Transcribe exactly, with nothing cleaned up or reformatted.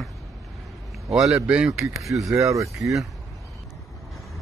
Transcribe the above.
Olha bem o que que fizeram aqui.